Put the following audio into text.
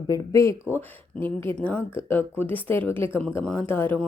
ಬಿಡಬೇಕು. ನಿಮ್ಗೆ ಇದನ್ನ ಕುದಿಸ್ತಾ ಇರುವಾಗಲೇ ಘಮ ಘಮ ಅಂತ ಅರೋಮ.